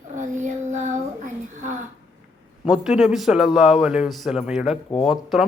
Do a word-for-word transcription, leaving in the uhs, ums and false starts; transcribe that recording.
റളിയല്ലാഹു അൻഹ. മുത്തുനബി സല്ലല്ലാഹു അലൈഹി വസല്ലമയുടെ ഗോത്രം.